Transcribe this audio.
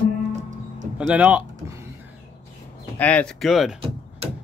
But they're not. And it's good.